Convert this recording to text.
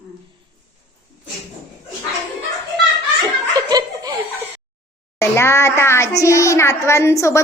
चला आता आजी नातवांसोबत.